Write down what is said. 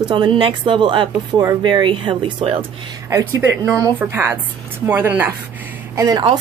It's on the next level up before very heavily soiled. I would keep it at normal for pads. It's more than enough. And then also